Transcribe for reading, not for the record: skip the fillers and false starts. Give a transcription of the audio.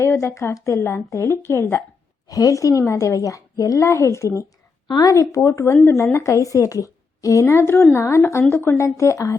ಬರೆಯೋದಕ್ಕಾಗ್ತಿಲ್ಲ ಅಂತೇಳಿ ಕೇಳ್ದ. ಹೇಳ್ತೀನಿ ಮಾದೇವಯ್ಯ, ಎಲ್ಲ ಹೇಳ್ತೀನಿ. ಆ ರಿಪೋರ್ಟ್ ಒಂದು ನನ್ನ ಕೈ ಸೇರಲಿ. ಏನಾದರೂ ನಾನು ಅಂದುಕೊಂಡಂತೆ ಆ